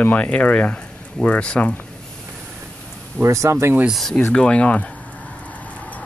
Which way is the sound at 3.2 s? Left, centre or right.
Right.